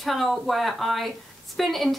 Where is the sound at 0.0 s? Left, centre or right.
Centre.